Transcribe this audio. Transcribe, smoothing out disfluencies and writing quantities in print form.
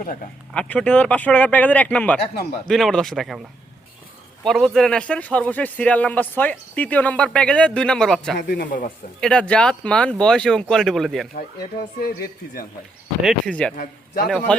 টাকা। 68,500 টাকার প্যাকেজের এক নাম্বার। এক নাম্বার। দুই নম্বর দর্শক দেখে আমরা। পরবর্তী আসছেন সর্বশেষ সিরিয়াল নাম্বার 6, তৃতীয় নাম্বার প্যাকেজে দুই নাম্বার বাচ্চা। হ্যাঁ, দুই নাম্বার বাচ্চা। এটা জাত, মান, বয়স এবং কোয়ালিটি বলে দিয়েন। ভাই, এটা হচ্ছে রেড ফ্রিজিয়ান ভাই। Red Friesian. হ্যাঁ, জাত। মানে।